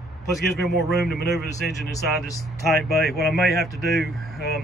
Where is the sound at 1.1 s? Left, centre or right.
Left.